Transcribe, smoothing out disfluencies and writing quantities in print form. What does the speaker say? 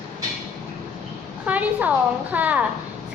ข้อที่ 2 ค่ะ